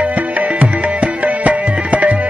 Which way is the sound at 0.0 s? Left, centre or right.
Right.